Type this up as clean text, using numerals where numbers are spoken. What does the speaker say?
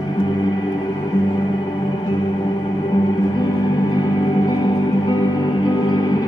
(no speech)